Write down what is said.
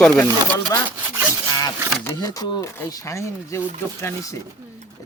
করবেন না। বলবা। আর যেহেতু এই শাহিন যে উদ্যোগটা নিছে।